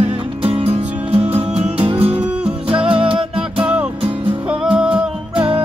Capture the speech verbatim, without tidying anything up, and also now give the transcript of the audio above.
To lose a knockout home run.